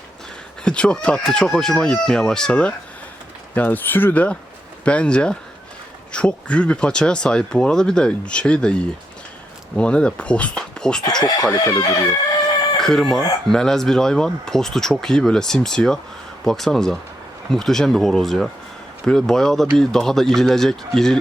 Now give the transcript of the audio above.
Çok tatlı, çok hoşuma gitmeye başladı. Yani sürü de bence çok gür bir paçaya sahip bu arada, bir de şey de iyi. Ona ne de post. Postu çok kaliteli duruyor. Kırma, melez bir hayvan. Postu çok iyi, böyle simsiyah. Baksanıza. Muhteşem bir horoz ya. Böyle bayağı da bir daha da irilecek,